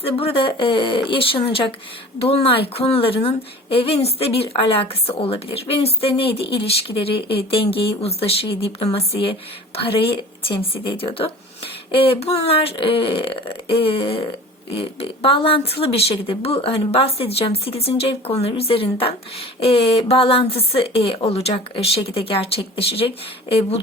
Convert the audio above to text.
Burada yaşanacak dolunay konularının Venüs'te bir alakası olabilir. Venüs'te neydi? İlişkileri, dengeyi, uzlaşıyı, diplomasiyi, parayı temsil ediyordu. Bunlar bağlantılı bir şekilde bu hani bahsedeceğim 8. ev konuları üzerinden bağlantısı olacak şekilde gerçekleşecek. Bu.